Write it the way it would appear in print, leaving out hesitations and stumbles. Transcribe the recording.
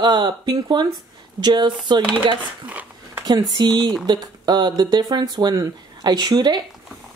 pink ones just so you guys can see the difference when I shoot it.